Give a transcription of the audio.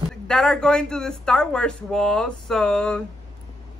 That are going to the Star Wars wall, so.